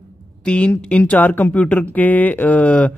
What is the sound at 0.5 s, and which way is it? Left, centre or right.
Speech, centre.